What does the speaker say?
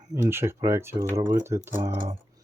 Інших проєктів зробити та.